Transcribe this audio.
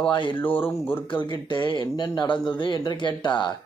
எல்லோரும் குருக்கள் கிட்டே என்ன நடந்தது என்று கேட்டா.